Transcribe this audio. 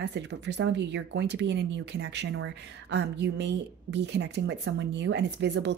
Message, but for some of you, you're going to be in a new connection, or you may be connecting with someone new and it's visible.